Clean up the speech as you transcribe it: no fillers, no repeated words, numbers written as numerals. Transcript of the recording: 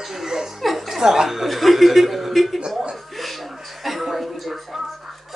More efficient in the way we do things.